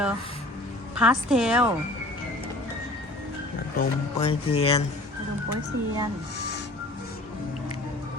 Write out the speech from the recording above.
พาสเทล ดมเปยเทียน ดมโป๊ยเซียน